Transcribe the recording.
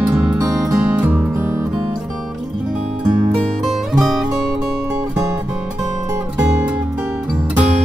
(no speech)